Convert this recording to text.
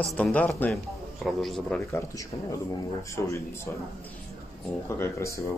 Стандартные. Правда, уже забрали карточку, но я думаю, мы все увидим с вами. О, какая красивая.